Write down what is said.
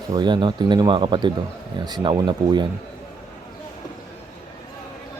So yan, no? Tingnan niyo mga kapatid, oh. Ayan, sinauna po yan.